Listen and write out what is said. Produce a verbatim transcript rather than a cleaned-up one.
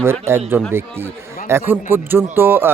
একজন ব্যক্তি। এখন পর্যন্ত।